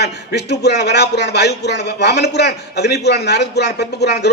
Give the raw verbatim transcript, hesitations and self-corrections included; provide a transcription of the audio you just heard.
Vishnu Puran, Varaha Puran, Vayu Puran, Vaman Puran, Agni Puran, Narad Puran, Padma Puran.